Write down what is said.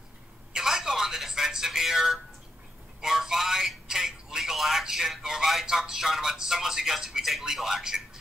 If I go on the defensive here, or if I take legal action, or if I talk to Sean about someone suggested we take legal action.